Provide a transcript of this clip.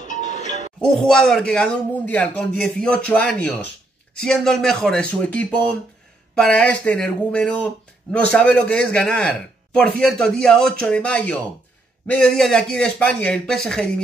Un jugador que ganó un mundial con 18 años, siendo el mejor de su equipo, para este energúmeno no sabe lo que es ganar. Por cierto, día 8 de mayo, mediodía de aquí de España, el PSG.